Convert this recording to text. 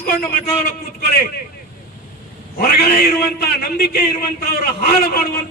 ಮಠದಲ್ಲಿ ಕೂತ್ಕೊಳ್ಳಿ. ಹೊರಗಡೆ ಇರುವಂತ ನಂಬಿಕೆ ಇರುವಂತವರು ಹಾಳು ಮಾಡುವಂತ.